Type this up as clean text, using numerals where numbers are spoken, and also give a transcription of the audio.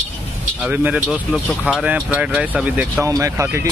अभी मेरे दोस्त लोग तो खा रहे हैं फ्राइड राइस, अभी देखता हूँ मैं खा के कि।